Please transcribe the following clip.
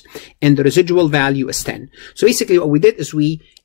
and the residual value is 10. So basically what we did is we